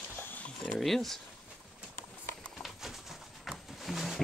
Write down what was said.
There he is.